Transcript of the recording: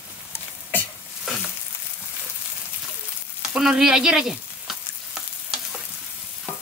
Kono ri aja aja.